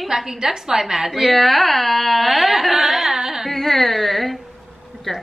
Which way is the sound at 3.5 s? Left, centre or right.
Centre.